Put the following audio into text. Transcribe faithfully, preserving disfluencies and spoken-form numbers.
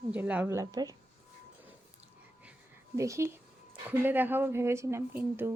যে লাভ ল্যাপের। দেখি খুলে দেখাবো ভেবেছিলাম, কিন্তু।